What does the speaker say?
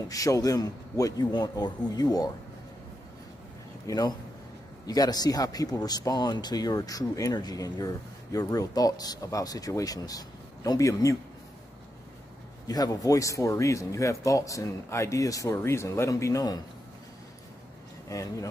Show them what you want or who you are. You know, you got to see how people respond to your true energy and your real thoughts about situations. Don't be a mute. You have a voice for a reason. You have thoughts and ideas for a reason. Let them be known. And, you know,